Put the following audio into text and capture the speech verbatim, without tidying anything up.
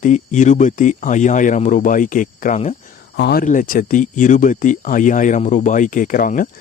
இருபத்தி ஐயாயிரம் ரூபாய் கேட்குறாங்க. ஆறு லட்சத்தி இருபத்தி ஐயாயிரம் ரூபாய் கேட்குறாங்க.